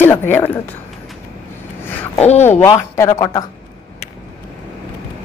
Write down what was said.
लग रही है मतलब। ओ वाह, टेराकोटा।